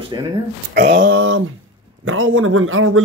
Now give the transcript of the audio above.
Standing here? I don't want to run. I don't really.